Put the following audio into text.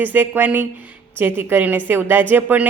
શેકવાની, જેથી કરીને સેવ દાજે પણ.